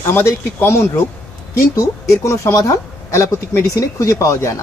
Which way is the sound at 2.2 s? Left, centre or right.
Left.